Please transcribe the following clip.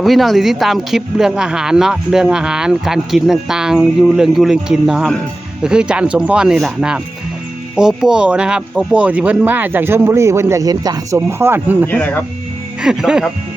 พี่น้องที่ติดตามคลิปเรื่องอาหารเนาะเรื่องอาหารการกินต่างๆ อยู่เรื่องอยู่เรื่องกินเนาะครับ ก็คือจานสมพรนี่แหละนะครับ โอโป้นะครับโอโป้ที่เพิ่นมาจากชลบุรีเพิ่นอยากเห็นจานสมพร นี่แหละครับ น้องครับ